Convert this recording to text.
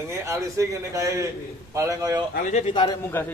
Ini alisnya ngene kae paling koyo Alisnya ditarik munggah.